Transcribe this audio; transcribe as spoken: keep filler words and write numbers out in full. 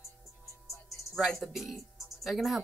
Ride the Beat. They're gonna have